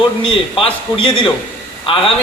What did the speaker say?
নিয়ে পাস করিয়ে দিল। আগামী।